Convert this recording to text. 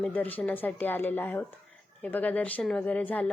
आम्ही दर्शनासाठी आलेलो आहोत. हे बघा, दर्शन वगैरे झालं.